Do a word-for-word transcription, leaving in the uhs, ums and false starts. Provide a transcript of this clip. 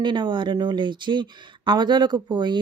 వారును లేచి అవతలకు పోయి.